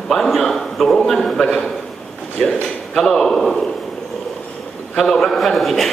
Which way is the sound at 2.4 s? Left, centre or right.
Centre.